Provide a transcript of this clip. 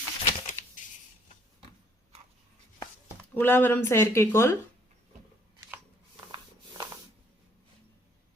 உலாவரும் செயற்கைக்கோள்.